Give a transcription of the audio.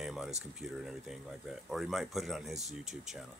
on his computer and everything like that. Or he might put it on his YouTube channel.